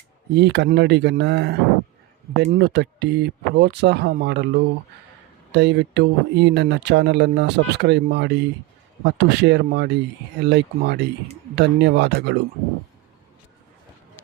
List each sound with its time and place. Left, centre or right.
0.3 s speech: right